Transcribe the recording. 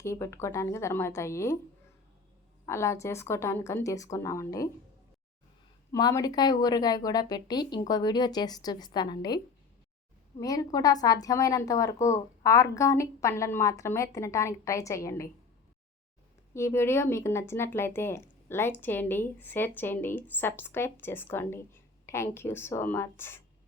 పెట్టుకోవటానికి తరమవుతాయి. అలా చేసుకోవటానికని తీసుకున్నామండి. మామిడికాయ ఊరగాయ కూడా పెట్టి ఇంకో వీడియో చేసి చూపిస్తానండి. మీరు కూడా సాధ్యమైనంత వరకు ఆర్గానిక్ పండ్లను మాత్రమే తినటానికి ట్రై చేయండి. ఈ వీడియో మీకు నచ్చినట్లయితే లైక్ చేయండి, షేర్ చేయండి, సబ్స్క్రైబ్ చేసుకోండి. Thank you so much.